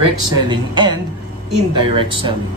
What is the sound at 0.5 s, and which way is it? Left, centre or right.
Speech, centre.